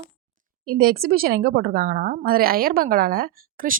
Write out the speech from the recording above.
இந்த எக்ஸிபிஷன் எங்கே போட்டிருக்காங்கன்னா, மதுரை ஐயர் பங்களாவில்.